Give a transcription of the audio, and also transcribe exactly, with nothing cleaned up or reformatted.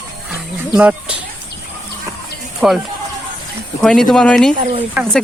Not fault. হয়নি তোমার, হয়নি। আচ্ছা।